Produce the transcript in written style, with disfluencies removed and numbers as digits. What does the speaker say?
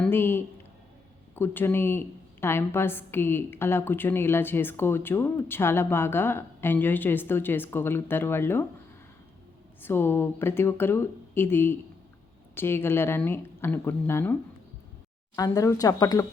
మంది కూర్చొని టైంపాస్కి అలా కూర్చొని ఇలా చేసుకోవచ్చు. చాలా బాగా ఎంజాయ్ చేస్తూ చేసుకోగలుగుతారు వాళ్ళు. సో ప్రతి ఒక్కరూ ఇది చేయగలరని అనుకుంటున్నాను. అందరూ చప్పట్లు.